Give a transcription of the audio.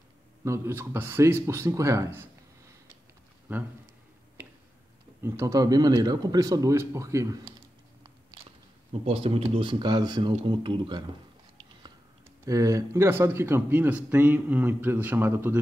Não, desculpa, 6 por R$ 5, né? Então tava bem maneiro. Eu comprei só dois porque não posso ter muito doce em casa, senão eu como tudo, cara. É engraçado que Campinas tem uma empresa chamada